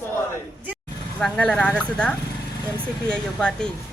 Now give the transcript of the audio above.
Vangala Ragasudha, MCPIU party.